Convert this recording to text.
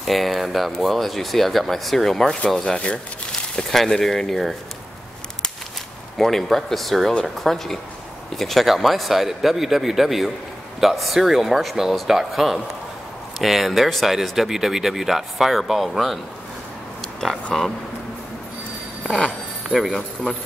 And, well, as you see, I've got my cereal marshmallows out here. The kind that are in your morning breakfast cereal that are crunchy. You can check out my site at www.cerealmarshmallows.com. And their site is www.fireballrun.com. Ah, there we go. Come on.